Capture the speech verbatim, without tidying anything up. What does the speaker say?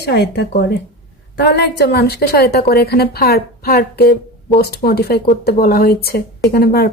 সহায়তা করে। তাহলে একজন মানুষকে সহায়তা করে, এখানে ভার্ব, ভার্বকে পোস্ট মডিফাই করতে বলা হয়েছে। এখানে ভার্ব।